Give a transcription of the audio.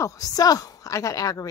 So I got aggravated.